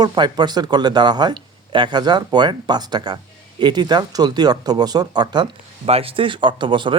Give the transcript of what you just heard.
5% করলে দাঁড়া হয় 1000.5 টাকা। এটি তার চলতি অর্থ বছর অর্থাৎ 22-23 অর্থ বছরের।